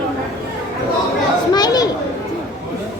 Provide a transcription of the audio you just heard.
Smiley.